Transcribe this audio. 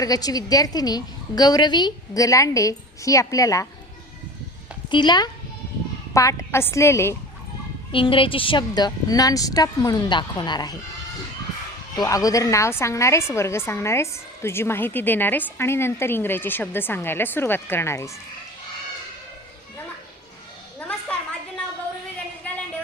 वर्गाची विद्यार्थिनी गौरवी गलांडे ही आपल्याला तिला पाठ असलेले इंग्रजी शब्द नॉनस्टॉप म्हणून दाखवणार आहे. तो अगोदर नाव सांगणार आहेस, वर्ग सांगणार आहेस, तुझी माहिती देणार आहेस आणि नंतर इंग्रजी शब्द सांगायला सुरुवात करणार आहेस. नमस्कार, माझे नाव गौरवी गणेश गालांडे.